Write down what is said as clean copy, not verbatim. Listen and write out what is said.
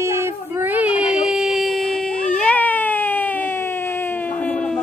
Free! Yay!